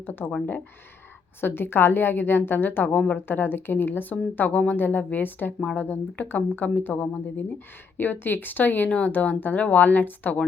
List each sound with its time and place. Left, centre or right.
0.0 s speech: left
1.4 s speech: left
2.9 s speech: left
3.2 s speech: left